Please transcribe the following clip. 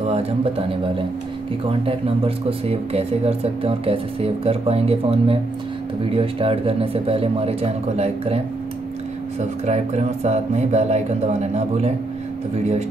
तो आज हम बताने वाले हैं कि कॉन्टैक्ट नंबर्स को सेव कैसे कर सकते हैं और कैसे सेव कर पाएंगे फ़ोन में। तो वीडियो स्टार्ट करने से पहले हमारे चैनल को लाइक करें, सब्सक्राइब करें और साथ में ही बेल आइकन दबाना ना भूलें। तो वीडियो।